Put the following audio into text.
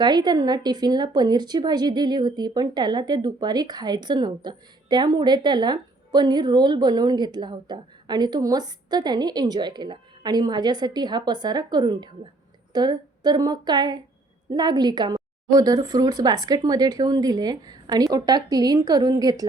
सकाळी त्यांना टिफिनला पनीरची भाजी दिली होती, पण त्याला ते दुपारी खायचं नव्हतं, त्यामुळे त्याला पनीर रोल बनवून घेतला होता आणि तो मस्त त्याने एन्जॉय केला आणि माझ्यासाठी हा पसारा करून ठेवला. तर मग काय, लागली काम. अगोदर फ्रूट्स बास्केटमध्ये ठेवून दिले आणि ओटा क्लीन करून घेतला.